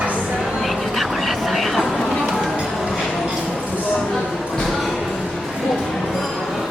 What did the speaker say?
메뉴 다 골랐어요.